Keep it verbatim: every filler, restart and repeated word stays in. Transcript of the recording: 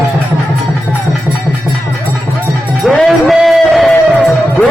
Govinda.